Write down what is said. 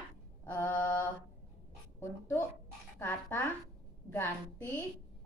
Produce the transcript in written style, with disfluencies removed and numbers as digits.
Untuk kata ganti.